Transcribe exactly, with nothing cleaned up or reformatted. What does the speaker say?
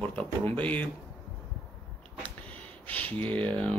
Porta Porumbeii și.